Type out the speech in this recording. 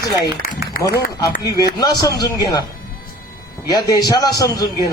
नाही. म्हणून आपली वेदना समजून घेणार, या देशाला समजून घेणार.